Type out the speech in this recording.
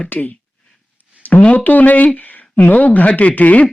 নতুন এই নৌঘাঁটিটি।